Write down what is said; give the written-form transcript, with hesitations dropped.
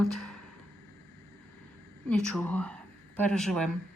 От. Нічого, переживемо.